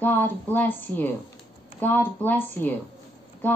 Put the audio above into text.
God bless you. God bless you.